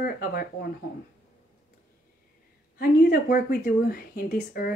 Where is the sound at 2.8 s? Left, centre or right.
Left.